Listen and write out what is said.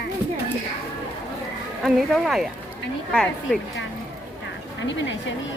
อันนี้เท่าไหร่อ่ะ อันนี้ก็ 80 เหมือนกันจ้ะอันนี้เป็นไหนเชอรี่